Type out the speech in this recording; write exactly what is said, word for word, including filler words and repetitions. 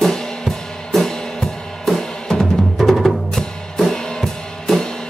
(no speech)